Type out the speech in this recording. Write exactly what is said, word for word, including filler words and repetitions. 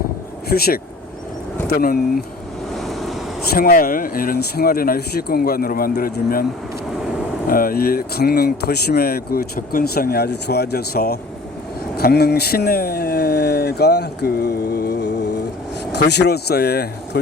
휴식 또는 생활, 이런 생활이나 휴식 공간으로 만들어주면 어, 이 강릉 도심의 그 접근성이 아주 좋아져서 강릉 시내가 그 도시로서의